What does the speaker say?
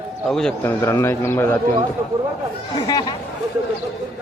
बघू शकता मित्रांनो, एक नंबर जातीवंत.